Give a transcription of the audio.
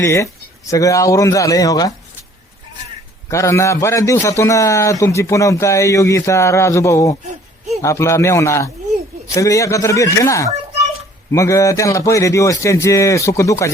सगळं आवरून झालंय हो का, कारण बऱ्याच दिवसातून तुमची पूनमताई, योगीता, राजूभाऊ, आपला मेवना सगळे एकत्र भेटले ना, मग त्यांना पहिले दिवस त्यांचे सुखदुःखाचे.